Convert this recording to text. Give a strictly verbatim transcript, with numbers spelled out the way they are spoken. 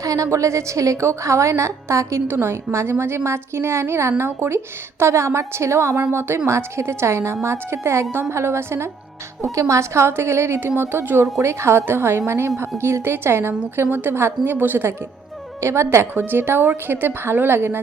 খায় না বলে যে ছেলেকেও খাওয়ায় না তা কিন্তু নয়, মাঝে মাঝে মাছ কিনে আনি, রান্নাও করি। তবে আমার ছেলেও আমার মতোই মাছ খেতে চায় না, মাছ খেতে একদম ভালোবাসে না। ওকে মাছ খাওয়াতে গেলে রীতিমতো জোর করেই খাওয়াতে হয়, মানে গিলতেই চায় না, মুখের মধ্যে ভাত নিয়ে বসে থাকে। এবার দেখো, যেটা ওর খেতে ভালো লাগে না।